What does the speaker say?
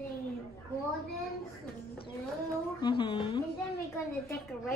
Golden, some blue, and then we're gonna decorate.